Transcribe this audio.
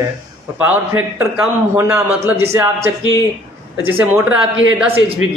और power factor कम होना मतलब जैसे आप चक्की, जैसे मोटर आपकी है 10 HP की।